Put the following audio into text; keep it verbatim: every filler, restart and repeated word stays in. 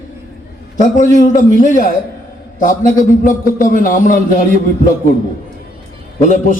তারপরে যদি ওটা মিলে যায়, তা আপনাকে বিপ্লব করতে হবে না, আমরা দাঁড়িয়ে বিপ্লব করব। বলে।